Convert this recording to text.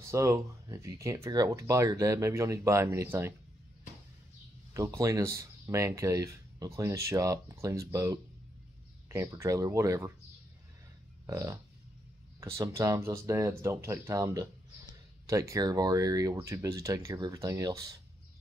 So, if you can't figure out what to buy your dad, maybe you don't need to buy him anything. Go clean his man cave. Go clean his shop, clean his boat, camper trailer, whatever. Because sometimes us dads don't take time to take care of our area. We're too busy taking care of everything else.